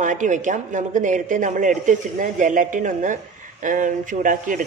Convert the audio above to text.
മാറ്റി വയ്ക്കാം. നമുക്ക് നേരത്തെ നമ്മൾ എടുത്തു വെച്ചിരുന്ന ജെലറ്റിൻ ഒന്ന് ചൂടാക്കി എടുക്കാം.